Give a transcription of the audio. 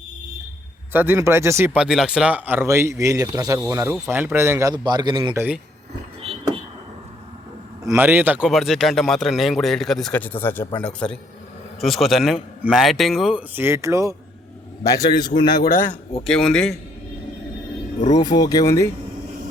Sir, దీని price వచ్చేసి 10,60,000 చెప్తున్నా sir owner. Final price ఏం కాదు, బార్గెనింగ్ ఉంటుంది. మరీ తక్కువ బడ్జెట్ అంటే మాత్రం నేను కూడా ఎర్టిగా తీసుకొచ్చిస్తా సార్. చెప్పండి ఒకసారి చూసుకోవచ్చు అన్ని. మ్యాటింగు, సీట్లు, బ్యాక్ సైడ్ తీసుకున్నా కూడా ఓకే ఉంది. రూఫ్ ఓకే ఉంది.